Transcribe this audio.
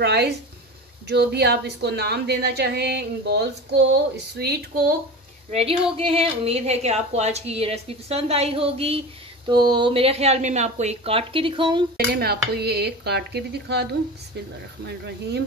Fries, जो भी आप इसको नाम देना चाहें, इन बॉल्स को, इस स्वीट को रेडी हो गए हैं। उम्मीद है कि आपको आज की ये रेसिपी पसंद आई होगी। तो मेरे ख्याल में मैं आपको एक काट के दिखाऊं। पहले मैं आपको ये एक काट के भी दिखा दूं। बिस्मिल्लाहिर्रहमानिर्रहीम।